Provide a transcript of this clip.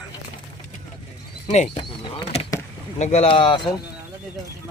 Ne. Nagalasan.